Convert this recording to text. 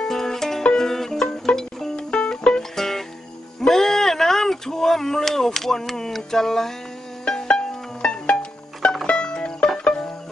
แม้น้ำท่วมหรือฝนจะแล้ง